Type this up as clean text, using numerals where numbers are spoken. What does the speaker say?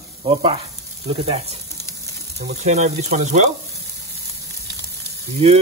Opa, look at that. And we'll turn over this one as well.